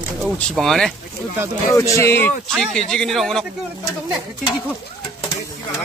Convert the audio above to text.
Uchi bang·a ne. Uchi kg 2 rong nok.